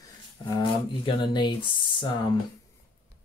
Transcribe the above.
You're going to need some